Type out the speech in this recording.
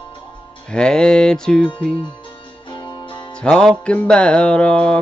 Had to pee. Talking about our.